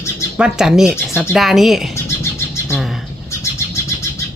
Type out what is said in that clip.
วันจันทร์นี้สัปดาห์นี้